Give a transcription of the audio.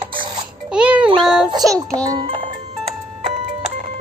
You know, sinking.